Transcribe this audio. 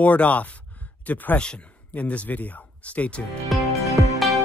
Ward off depression in this video. Stay tuned.